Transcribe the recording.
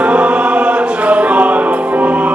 Such a lot of fun.